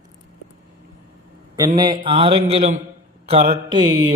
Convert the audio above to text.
എന്നെ ആരെങ്കിലും കറക്റ്റ് ചെയ്യുകയോ.